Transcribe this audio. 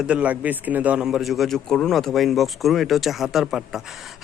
লাগবে স্ক্রিনে দেওয়া নাম্বারে যোগাযোগ করুন অথবা ইনবক্স করুন। এটা হচ্ছে হাতার পাটটা।